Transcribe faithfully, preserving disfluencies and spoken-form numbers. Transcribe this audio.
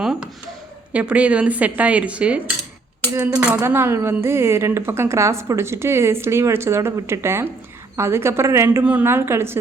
எப்படி இது வந்து செட் ஆயிருச்சு. இது வந்து மொதல் நாள் வந்து ரெண்டு பக்கம் கிராஸ் பிடிச்சிட்டு ஸ்லீவ் அடித்ததோடு விட்டுட்டேன். அதுக்கப்புறம் ரெண்டு மூணு நாள் கழிச்சு.